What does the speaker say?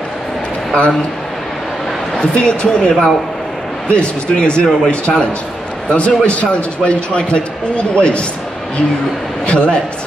And the thing that taught me about this was doing a zero waste challenge. Now, zero waste challenge is where you try and collect all the waste you collect.